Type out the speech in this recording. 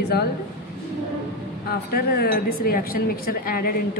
Dissolved. After this reaction mixture added into